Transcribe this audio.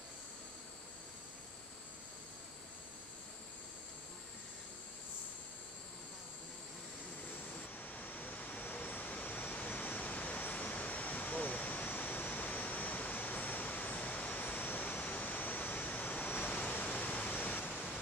(no speech)